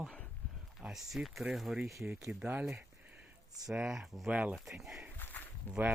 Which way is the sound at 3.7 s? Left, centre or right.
Centre.